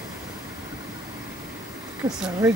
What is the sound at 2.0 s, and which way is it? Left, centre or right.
Vehicle, centre.